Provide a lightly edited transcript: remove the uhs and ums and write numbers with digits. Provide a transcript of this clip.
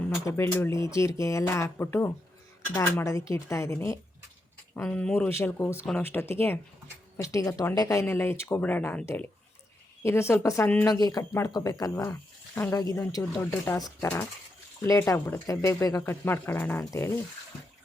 ಮತ್ತು ಬೆಳ್ಳುಳ್ಳಿ, ಜೀರಿಗೆ ಎಲ್ಲ ಹಾಕ್ಬಿಟ್ಟು ದಾಲ್ ಮಾಡೋದಕ್ಕೆ ಇಡ್ತಾಯಿದ್ದೀನಿ. ಒಂದು 3 ವಿಷಲ್ ಕೂಗಿಸ್ಕೊಳೋ ಅಷ್ಟೊತ್ತಿಗೆ ಫಸ್ಟಿಗ ತೊಂಡೆಕಾಯಿನೆಲ್ಲ ಹೆಚ್ಕೊಬಿಡೋಣ ಅಂತೇಳಿ. ಇದು ಸ್ವಲ್ಪ ಸಣ್ಣಗೆ ಕಟ್ ಮಾಡ್ಕೋಬೇಕಲ್ವ, ಹಾಗಾಗಿ ಇದೊಂಚೂರು ದೊಡ್ಡ ಟಾಸ್ಕ್ ಥರ ಲೇಟ್ ಆಗಿಬಿಡುತ್ತೆ. ಬೇಗ ಬೇಗ ಕಟ್ ಮಾಡ್ಕೊಳ್ಳೋಣ ಅಂತೇಳಿ.